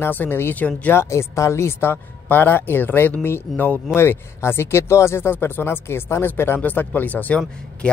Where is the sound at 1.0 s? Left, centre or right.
Left.